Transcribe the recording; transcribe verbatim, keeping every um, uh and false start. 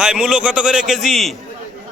ভাই, মূলো কত করে কেজি?